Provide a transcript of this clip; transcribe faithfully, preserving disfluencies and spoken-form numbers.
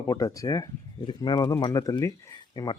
போட்டாச்சு. இதுக்கு மேலே வந்து மண்ணை தள்ளி.